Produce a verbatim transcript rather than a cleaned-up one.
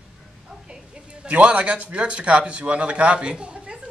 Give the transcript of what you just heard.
Okay, if you'd If you want, I got some few extra copies. If you want another copy. This